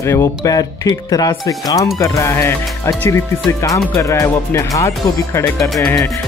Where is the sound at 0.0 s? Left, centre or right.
Centre.